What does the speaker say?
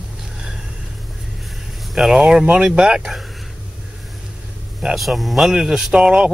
Got all our money back. Got some money to start off